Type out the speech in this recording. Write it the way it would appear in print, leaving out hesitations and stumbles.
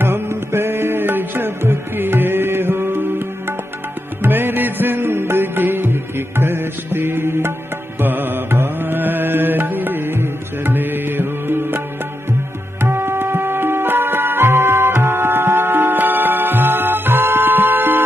हम पे जब किए हो, मेरी जिंदगी की कश्ती बाबा लिए चले हो।